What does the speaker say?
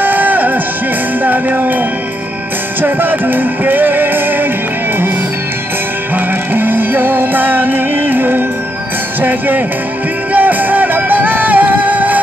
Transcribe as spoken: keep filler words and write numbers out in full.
원하신다면 저 받을게요. 허나 그녀만이요, 제게 그녀 하나만.